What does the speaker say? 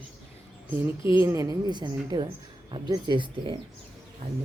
దీనికి నేనేం చేశానంటే అబ్జర్వ్ చేస్తే అది.